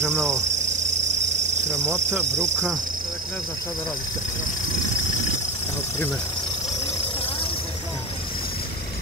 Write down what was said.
Malo sramota, bruka, čovjek ne zna šta da radi. Evo primer.